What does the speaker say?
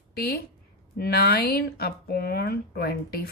T 9 upon 24.